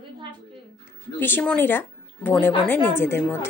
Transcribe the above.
পিসিমণিরা বনে বনে নিজেদের মধ্যে।